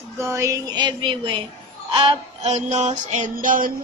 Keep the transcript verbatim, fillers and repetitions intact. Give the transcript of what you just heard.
Going everywhere, up, north and down.